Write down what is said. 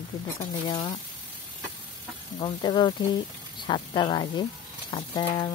দোকানে যাওয়া। ঘুম থেকে উঠি 7টা বাজে, 7টার।